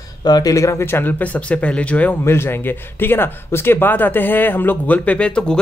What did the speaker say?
Telegram के channel पे सबसे पहले जो है वो मिल जाएंगे, ठीक है ना। उसके बाद आते हैं हम लोग गूगल पे पे। तो गूगल